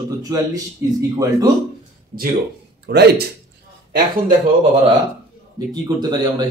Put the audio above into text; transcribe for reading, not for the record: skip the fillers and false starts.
144 is equal to 0, right? এখন দেখো বাবারা যে কি করতে পারি আমরা।